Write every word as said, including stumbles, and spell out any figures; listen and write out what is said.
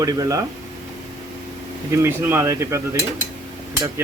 బిళ్ళ. ఇది మిషన్ మాదైతే పెద్దది. అంటే.